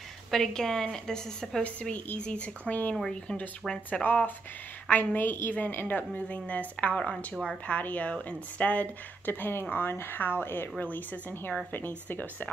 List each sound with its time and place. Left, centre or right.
0.3 s a woman's voice: centre
1.6 s a woman's voice: left
3.0 s a woman's voice: centre
4.0 s a woman's voice: left
9.3 s a woman's voice: left